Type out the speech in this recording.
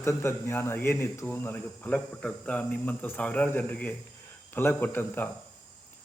ಜ್ಞಾನ ಏನಿತ್ತು ನನಗೆ ಫಲ ಕೊಟ್ಟಂಥ, ನಿಮ್ಮಂಥ ಸಾವಿರಾರು ಜನರಿಗೆ ಫಲ ಕೊಟ್ಟಂಥ.